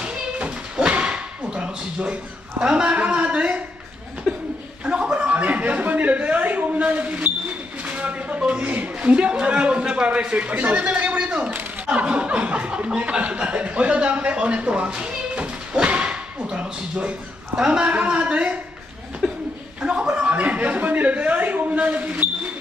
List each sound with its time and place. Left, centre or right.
0.0 s a sound: right
2.6 s a man's voice: right
4.3 s chuckle: centre
4.8 s chuckle: right
7.8 s a sound: right
8.4 s a man's voice: right
19.2 s chuckle: centre
19.8 s chuckle: centre
20.3 s a sound: right